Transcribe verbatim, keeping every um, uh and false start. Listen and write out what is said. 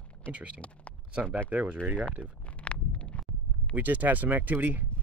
Interesting. Something back there was radioactive. We just had some activity.